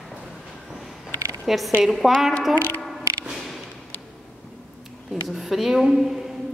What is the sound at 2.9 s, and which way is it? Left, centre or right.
Music, centre.